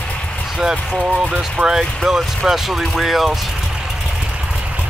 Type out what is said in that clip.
Said four-wheel disc brake, billet specialty wheels.